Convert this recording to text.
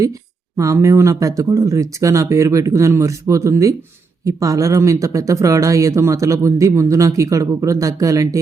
మా అమ్మేమో నా పెద్ద కోడలు రిచ్గా నా పేరు పెట్టుకుందని మురిసిపోతుంది. ఈ పార్లర్ అమ్మ ఇంత పెద్ద ఫ్రాడా, ఏదో మతలబు ఉంది, ముందు నాకు ఈ కడుపు తగ్గాలంటే.